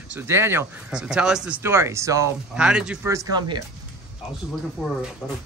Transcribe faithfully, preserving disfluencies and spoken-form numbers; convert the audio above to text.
So Daniel, so tell us the story. So how did you first come here? I was just looking for a better.